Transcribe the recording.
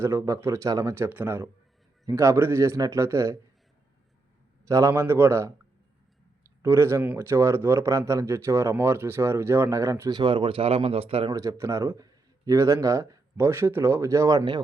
ప్రజలు, భక్తులు చాలామంది చెప్తున్నారు. ఇంకా అభివృద్ధి చేసినట్లయితే చాలామంది కూడా టూరిజం వచ్చేవారు, దూర ప్రాంతాల నుంచి వచ్చేవారు, అమ్మవారు చూసేవారు, విజయవాడ నగరాన్ని చూసేవారు కూడా చాలామంది వస్తారని కూడా చెప్తున్నారు. ఈ విధంగా భవిష్యత్తులో విజయవాడని.